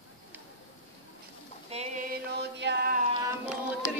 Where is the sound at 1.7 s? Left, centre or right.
Right.